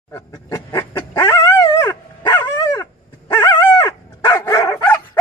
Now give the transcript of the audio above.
(no speech)